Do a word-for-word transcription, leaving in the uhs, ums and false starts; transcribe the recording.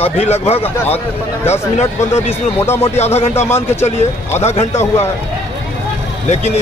अभी लगभग दस मिनट पंद्रह बीस मिनट, मोटा मोटी आधा घंटा मान के चलिए, आधा घंटा हुआ है। लेकिन।